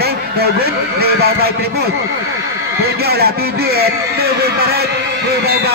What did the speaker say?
No good. Rebound by Tripod. Punyola, PGM. No good pa rin. Rebound by